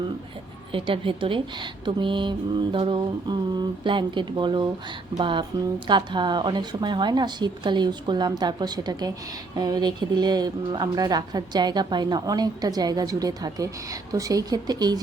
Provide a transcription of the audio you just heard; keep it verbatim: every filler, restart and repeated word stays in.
এটার ভেতরে তুমি ধরো ব্ল্যাঙ্কেট বলো বা কাঁথা, অনেক সময় হয় না শীতকালে ইউজ করলাম, তারপর সেটাকে রেখে দিলে আমরা রাখার জায়গা পাই না, অনেকটা জায়গা জুড়ে থাকে। তো সেই ক্ষেত্রে এই।